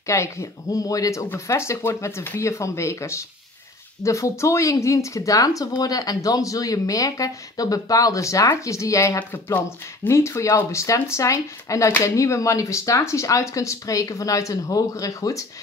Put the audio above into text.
Kijk hoe mooi dit ook bevestigd wordt met de vier van bekers. De voltooiing dient gedaan te worden en dan zul je merken dat bepaalde zaadjes die jij hebt geplant niet voor jou bestemd zijn en dat jij nieuwe manifestaties uit kunt spreken vanuit een hogere goed.